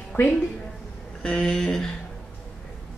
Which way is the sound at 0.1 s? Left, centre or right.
Left.